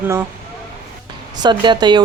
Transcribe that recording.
सध्या तर.